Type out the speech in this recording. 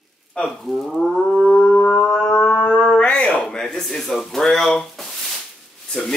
A grail, man. This is a grail to me.